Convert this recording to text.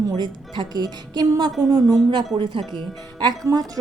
মরে থাকে কিংবা কোনো নোংরা পড়ে থাকে, একমাত্র।